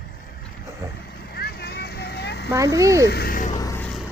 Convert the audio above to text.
Mandvi.